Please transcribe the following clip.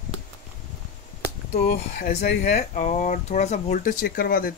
तो ऐसा ही है। और थोड़ा सा वोल्टेज चेक करवा देता।